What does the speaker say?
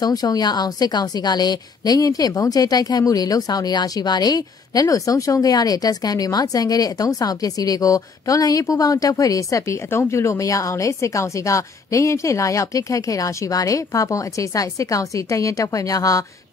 ဆုံးရှုံးရအောင် စစ်ကောင်စီကလည်း လေယာဉ်ဖြင့် ဘုံကျဲတိုက်ခိုက်မှုတွေ လှုပ်ဆောင်နေတာရှိပါတယ်။ လက်လွတ်ဆုံးရှုံးခဲ့ရတဲ့ တပ်စခန်းတွေမှာ ကြံခဲ့တဲ့အသုံးဆောင်ပစ္စည်းတွေကို တော်လှန်ရေးပူးပေါင်းတပ်ဖွဲ့တွေ ဆက်ပြီးအသုံးပြုလို့မရအောင်လဲ စစ်ကောင်စီက လေယာဉ်ဖြင့် လာရောက်ပစ်ခတ်ခဲ့တာရှိပါတယ်။ ဖာပွန်အခြေစိုက် စစ်ကောင်စီတပ်ရင်းတပ်ဖွဲ့များဟာ